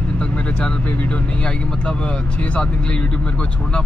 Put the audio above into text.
दिन तक मेरे चैनल पे वीडियो नहीं आएगी, मतलब 6-7 दिन के लिए यूट्यूब मेरे को छोड़ना।